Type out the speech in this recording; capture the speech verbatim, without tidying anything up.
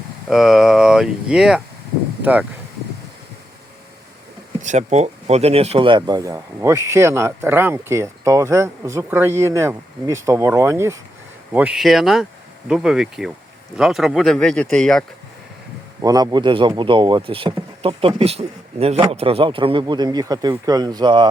Е, є так. Це по, по Денису Лебедя. Вощина, рамки теж з України, місто Вороніж, вощина дубовиків. Завтра будемо видіти, як вона буде забудовуватися. Тобто після, не завтра, завтра ми будемо їхати в Кьольн за.